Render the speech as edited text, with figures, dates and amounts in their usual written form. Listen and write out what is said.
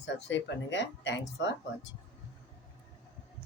Subscribe பண்ணுங்கள். Thanks for வாட்சிங்.